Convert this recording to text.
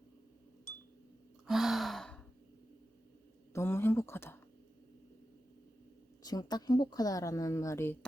아, 너무 행복하다. 지금 딱 행복하다라는 말이 딱.